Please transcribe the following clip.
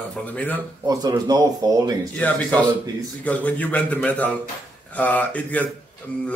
From the middle. Oh, so there's no folding, it's just a solid piece. Because when you bend the metal, it gets